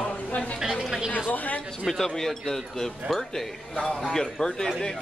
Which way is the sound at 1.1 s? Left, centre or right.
Left.